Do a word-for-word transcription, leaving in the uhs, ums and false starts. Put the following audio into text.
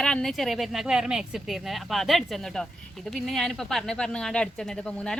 അന്ന് ചെറിയ പെരുന്നാൾക്ക് വേറെ മാക്സ് എടുത്തിരുന്നത്, അപ്പൊ അത് അടിച്ചെന്നു കേട്ടോ. ഇത് പിന്നെ ഞാനിപ്പോ പറഞ്ഞ് പറഞ്ഞാണ്ട് അടിച്ചെന്നത്. ഇപ്പൊ മൂന്നാല്.